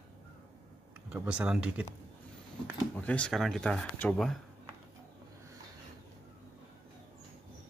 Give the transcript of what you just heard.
Agak besaran dikit. Oke, sekarang kita coba.